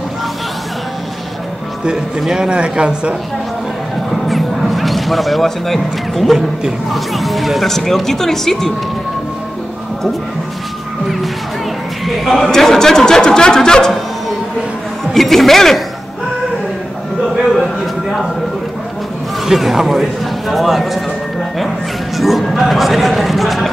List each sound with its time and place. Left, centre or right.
1.9 s a man's voice: centre
4.1 s music: centre
6.9 s speech: centre
12.1 s speech: centre
15.1 s speech: centre
17.4 s a sound: centre
19.4 s speech: centre
22.1 s speech: centre